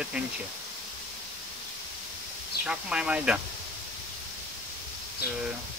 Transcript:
Încet. Și acum mai dăm. Că